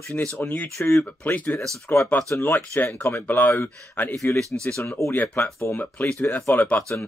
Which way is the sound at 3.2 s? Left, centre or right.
Left.